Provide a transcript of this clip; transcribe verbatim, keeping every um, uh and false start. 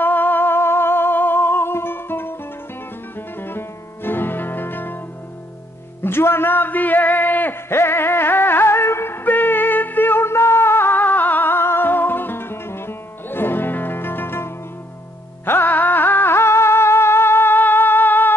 Yo a nadie envidio nada.